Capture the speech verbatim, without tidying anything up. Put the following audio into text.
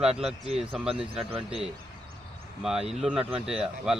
ప్లాట్లకి సంబంధించినటువంటి మా ఇల్లు ఉన్నటువంటి వాళ్ళ.